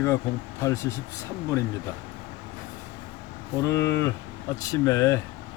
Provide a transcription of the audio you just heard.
08시 13분입니다. 오늘 아침에